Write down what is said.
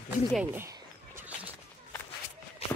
जल्दी आएंगे।